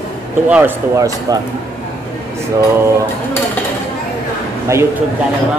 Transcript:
2 hours, 2 hours pa. So, my YouTube channel, ma'am.